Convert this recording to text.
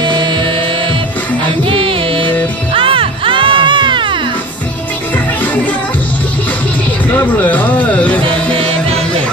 And hip. 아! 아! 따라 불러요.